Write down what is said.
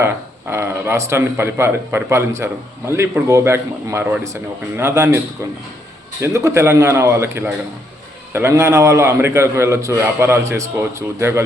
రాష్ట్రాన్ని పరిపాలించారు. మళ్ళీ ఇప్పుడు గో బ్యాక్ మార్వాడీస్ అనే ఒక నినాదాన్ని ఎత్తుకున్నారు. ఎందుకు తెలంగాణ వాళ్ళకి ఇలాగా? తెలంగాణ వాళ్ళు అమెరికాకు వెళ్ళొచ్చు, వ్యాపారాలు చేసుకోవచ్చు, ఉద్యోగాలు.